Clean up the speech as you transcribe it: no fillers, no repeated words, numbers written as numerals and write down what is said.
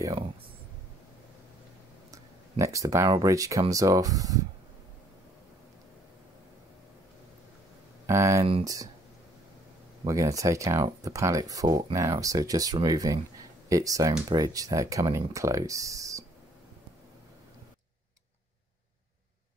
Next, the barrel bridge comes off, and we're going to take out the pallet fork now, so just removing its own bridge there, coming in close.